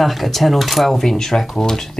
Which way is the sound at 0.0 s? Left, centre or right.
Centre.